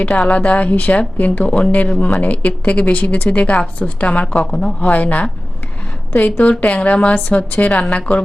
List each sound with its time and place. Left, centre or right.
0.3 s a woman's voice: left
4.3 s a woman's voice: centre
4.9 s a woman's voice: left